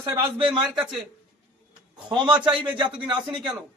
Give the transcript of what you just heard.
সাহেব আসবে মায়ের কাছে, ক্ষমা চাইবে যে এতদিন আসেনি কেন।